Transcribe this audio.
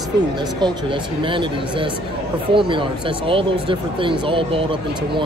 Food, that's culture, that's humanities, that's performing arts, that's all those different things all balled up into one.